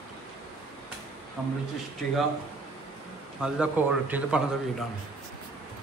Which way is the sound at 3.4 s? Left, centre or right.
Centre.